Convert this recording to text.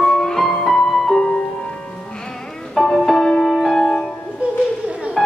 (no speech)